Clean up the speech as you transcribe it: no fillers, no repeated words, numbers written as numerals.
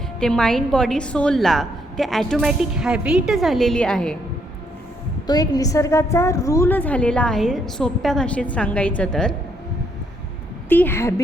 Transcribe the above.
ते mind, body, सोलला ते automatic habit झालेली आहे. तो एक निसर्गाचा रूल झालेला आहे. सोप्या भाषेत सांगायचं तर ती हॅबिट.